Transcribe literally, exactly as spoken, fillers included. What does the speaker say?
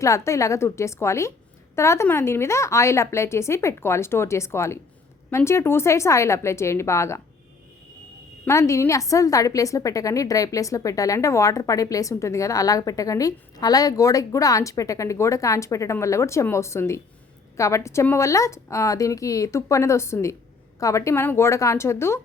క్లాత్తో ఇలాగ తుడిచేసుకోవాలి. తర్వాత మనం దీని మీద ఆయిల్ అప్లై చేసి పెట్టుకోవాలి, స్టోర్ చేసుకోవాలి. మంచిగా two sides oil apply చేయండి బాగా. మనం దీనిని అస్సలు తడి ప్లేస్లో పెట్టకండి, డ్రై ప్లేస్లో పెట్టాలి. అంటే వాటర్ పడే ప్లేస్ ఉంటుంది కదా, అలాగ పెట్టకండి. అలాగే గోడకి కూడా ఆంచి పెట్టకండి. గోడకి ఆంచి పెట్టడం వల్ల కూడా చెమ్మ వస్తుంది. కాబట్టి చెమ్మ వల్ల దీనికి తుప్పు అనేది వస్తుంది. కాబట్టి మనం గోడకు ఆంచొద్దు.